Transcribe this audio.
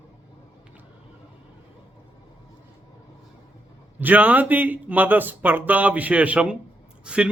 ജാതി മത സ്പർദ്ധാവിശേഷം.